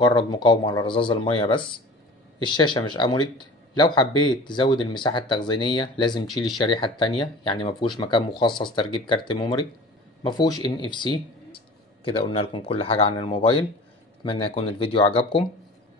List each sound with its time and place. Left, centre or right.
0.0 s speech: centre
6.2 s speech: centre
6.6 s speech: left